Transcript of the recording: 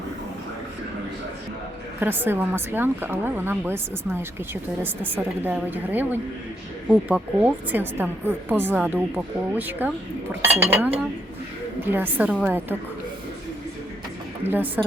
Красива маслянка, але вона без знижки, 449 гривень. У упаковці, ось там позаду упаковочка, порцеляна для серветок. Для